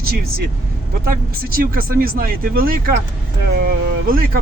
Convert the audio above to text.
Сичівці. Бо так Сичівка, самі знаєте, велика, велика.